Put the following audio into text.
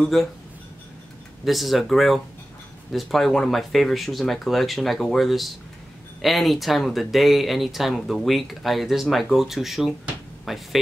This is a grail. This is probably one of my favorite shoes in my collection. I could wear this any time of the day, any time of the week. This is my go-to shoe, my favorite.